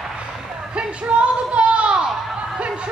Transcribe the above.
Control the ball.